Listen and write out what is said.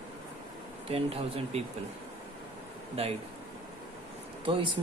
10,000 people died. तो इसमें।